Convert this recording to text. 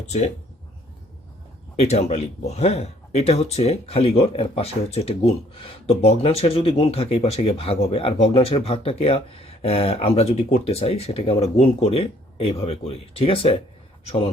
হচ্ছে এটা আমরা লিখব। হ্যাঁ, এটা হচ্ছে খালি ঘর, এর পাশে হচ্ছে এটা গুণ। তো ভগ্নাংশের যদি গুণ থাকে এই পাশে গিয়ে ভাগ হবে, আর ভগ্নাংশের ভাগটাকে আমরা যদি করতে চাই সেটাকে আমরা গুণ করে এইভাবে করি, ঠিক আছে, সমান।